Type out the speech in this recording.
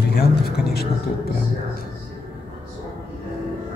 Бриллиантов, конечно, тут прям.